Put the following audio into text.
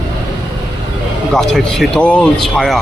গাছের শীতল ছায়া।